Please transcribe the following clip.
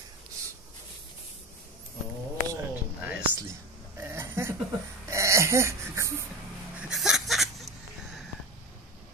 Oh. Nicely.